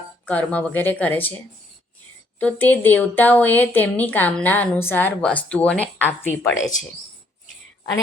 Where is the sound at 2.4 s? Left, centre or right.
Centre.